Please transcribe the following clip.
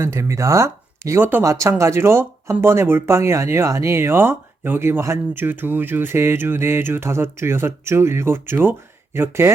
됩니다. 이것도 마찬가지로 한 번에 몰빵이 아니에요. 아니에요. 여기 뭐 한 주, 두 주, 세 주, 네 주, 다섯 주, 여섯 주, 일곱 주 이렇게.